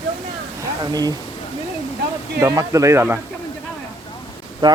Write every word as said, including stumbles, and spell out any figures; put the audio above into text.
आणि दमाक तर लई झाला. तर.